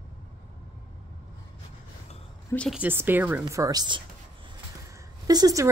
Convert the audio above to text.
Let me take you to the spare room first. This is the